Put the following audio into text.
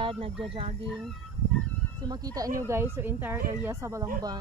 Nagja-jogging. So makita nyo guys, so entire area sa Balamban.